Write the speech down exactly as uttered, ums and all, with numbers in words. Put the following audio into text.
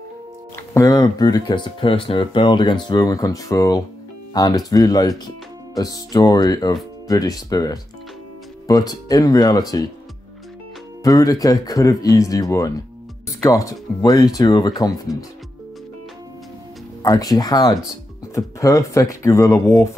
I remember Boudica as a person who rebelled against Roman control, and it's really like a story of British spirit. But in reality, Boudica could have easily won. Just got way too overconfident. Like, she had the perfect guerrilla warfare.